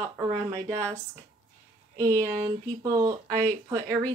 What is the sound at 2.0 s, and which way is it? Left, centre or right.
Speech, centre.